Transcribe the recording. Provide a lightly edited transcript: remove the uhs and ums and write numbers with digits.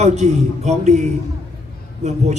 ข้าวจี่ของดี เมืองโพ